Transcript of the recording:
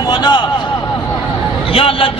مولا، یا اللہ۔